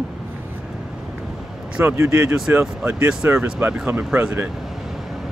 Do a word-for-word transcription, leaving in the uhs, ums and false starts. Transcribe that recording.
Trump, you did yourself a disservice by becoming president.